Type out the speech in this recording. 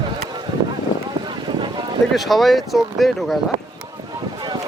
দেখি সবাই চোখ দিয়ে ঢোকায় না।